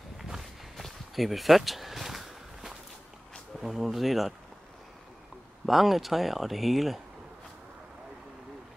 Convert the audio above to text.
Grebet fat. Og nu kan du se, der er mange træer og det hele.